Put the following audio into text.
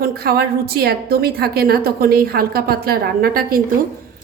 খাওয়ার রুচি একদমই থাকে না, তখন এই হালকা পাতলা রান্নাটা কিন্তু।